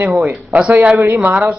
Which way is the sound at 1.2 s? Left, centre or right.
Right.